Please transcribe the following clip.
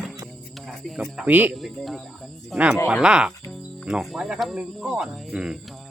กะปิ น้ำปลาร้าเนาะ ไว้นะครับ หนึ่งก้อน